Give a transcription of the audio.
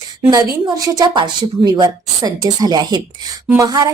नवीन वर्षाच्या पार्श्वभूमीवर सज्ज झाले आहेत. महाराष्ट्र.